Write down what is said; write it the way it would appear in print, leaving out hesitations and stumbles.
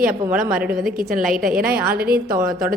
எப்போ போல் மறுபடியும் வந்து கிச்சன் லைட்டாக, ஏன்னா ஆல்ரெடி.